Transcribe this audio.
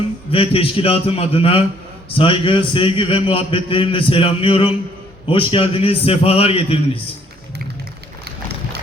Ve teşkilatım adına saygı, sevgi ve muhabbetlerimle selamlıyorum. Hoş geldiniz, sefalar getirdiniz.